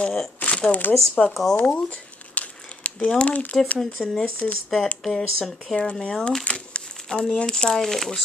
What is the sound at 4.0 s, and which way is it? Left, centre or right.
Speech, centre.